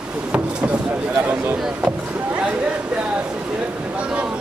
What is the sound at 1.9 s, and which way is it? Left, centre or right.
Rowboat, centre.